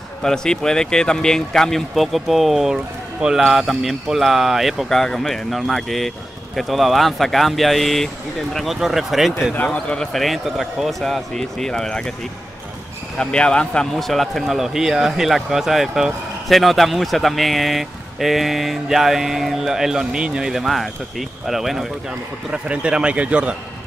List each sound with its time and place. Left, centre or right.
0.2 s speech: centre
3.4 s a man's voice: centre
9.7 s speech: centre
10.2 s a man's voice: centre
13.2 s a man's voice: centre
22.5 s a man's voice: centre